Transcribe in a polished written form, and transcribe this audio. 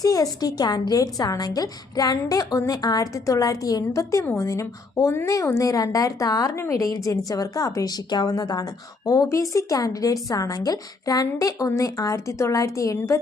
SC ST candidates ആണെങ്കിൽ 2-1-1983-നും 1-1-2006-നും ഇടയിൽ ജനിച്ചവർക്ക് അപേക്ഷിക്കാവുന്നതാണ്. OBC candidates ആണെങ്കിൽ 2-1-1980.